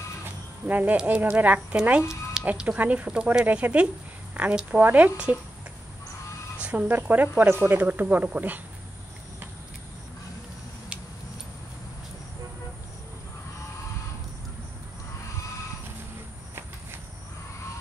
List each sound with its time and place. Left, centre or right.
0.7 s speech: right
6.6 s a sound: centre
6.9 s speech: right